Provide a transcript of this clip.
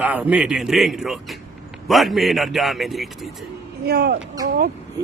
Med en regnrock. Vad menar damen riktigt? Ja, och.